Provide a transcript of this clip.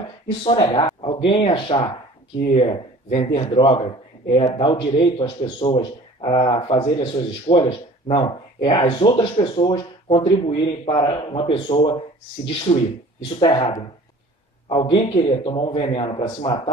E sonegar. Alguém achar que vender droga é dar o direito às pessoas a fazerem as suas escolhas? Não. É as outras pessoas contribuírem para uma pessoa se destruir. Isso está errado. Alguém querer tomar um veneno para se matar.